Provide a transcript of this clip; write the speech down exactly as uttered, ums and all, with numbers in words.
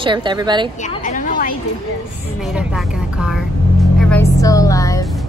Share with everybody? Yeah, I don't know why you did this. We made it back in the car. Everybody's still alive.